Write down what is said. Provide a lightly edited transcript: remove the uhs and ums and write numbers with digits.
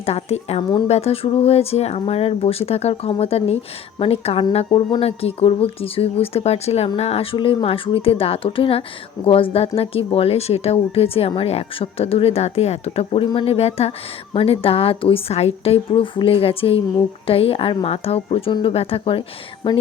দাঁতে এমন ব্যথা শুরু হয়েছে, আমার আর বসে থাকার ক্ষমতা নেই। মানে কান্না করব না কি করব কিছুই বুঝতে পারছিলাম না। আসলে ওই মাসুরিতে দাঁত ওঠে না, গজ দাঁত না কি বলে, সেটা উঠেছে আমার। এক সপ্তাহ ধরে দাঁতে এতটা পরিমাণে ব্যথা, মানে দাঁত ওই সাইডটাই পুরো ফুলে গেছে, এই মুখটাই, আর মাথাও প্রচণ্ড ব্যথা করে। মানে।